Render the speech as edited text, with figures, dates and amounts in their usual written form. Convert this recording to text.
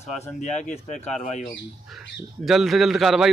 आश्वासन दिया कि इस पर कार्रवाई होगी, जल्द से जल्द कार्रवाई।